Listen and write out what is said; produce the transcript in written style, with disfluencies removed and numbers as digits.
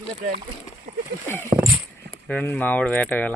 చూడండి మావాడు వేటగాల.